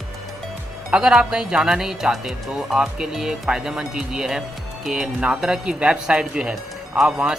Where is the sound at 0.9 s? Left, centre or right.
Centre.